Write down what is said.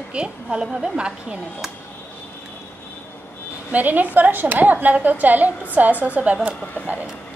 ভালোভাবে মাখিয়ে নেব। ম্যারিনেট করার সময় আপনারা কেউ চাইলে একটু সয়া সসও ব্যবহার করতে পারেন।